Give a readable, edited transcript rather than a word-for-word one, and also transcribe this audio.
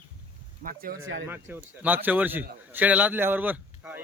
मागच्या वर्षी आले. मागच्या वर्षी. मागच्या वर्षी शेळ्या लादल्या बरोबर.